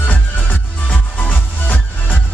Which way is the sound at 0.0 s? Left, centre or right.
Left.